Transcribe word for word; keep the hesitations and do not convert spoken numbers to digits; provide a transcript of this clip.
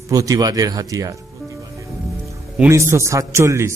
প্রতিবাদের হাতিয়ার। উনিশশো সাতচল্লিশ।